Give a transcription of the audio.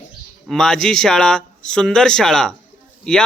माझी शाळा सुंदर शाळा या.